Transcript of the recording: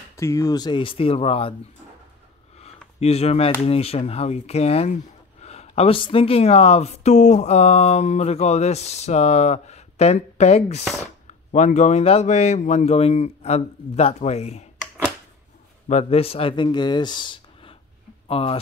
to use a steel rod. Use your imagination how you can. I was thinking of two, what do you call this, tent pegs. One going that way, one going that way. But this, I think, is